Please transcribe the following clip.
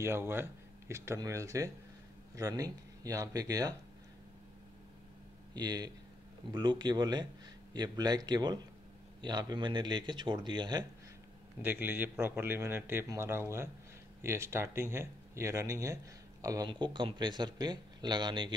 किया हुआ है इस टर्मिनल से रनिंग यहाँ पे गया, ये ब्लू केबल है, ये ब्लैक केबल यहाँ पे मैंने लेके छोड़ दिया है। देख लीजिए प्रॉपरली मैंने टेप मारा हुआ है। ये स्टार्टिंग है, ये रनिंग है। अब हमको कंप्रेसर पे लगाने के।